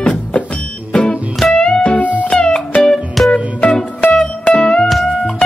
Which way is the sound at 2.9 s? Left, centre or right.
Centre.